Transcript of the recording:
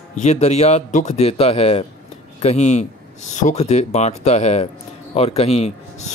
ये दरिया दुख देता है, कहीं सुख दे बांटता है और कहीं।